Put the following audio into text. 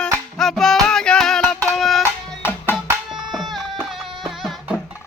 அப்பா வாங்க அப்பா.